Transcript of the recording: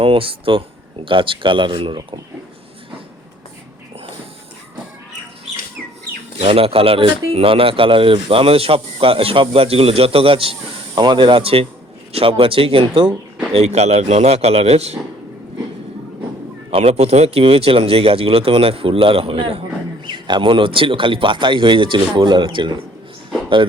সমস্ত গাছ কালার অন্যরকম, নানা কালারের, নানা কালারের। আমাদের সব গাছগুলো, যত গাছ আমাদের আছে সব গাছেই কিন্তু এই কালার, নানা কালারের। আমরা প্রথমে কি ভেবেছিলাম যে এই গাছগুলোতে মনে হয় ফুল আর হবে না, এমন হচ্ছিল, খালি পাতাই হয়ে যাচ্ছিল, ফুল আর হচ্ছিল না। তবে।